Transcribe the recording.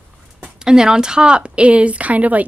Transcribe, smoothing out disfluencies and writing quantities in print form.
And then on top is kind of like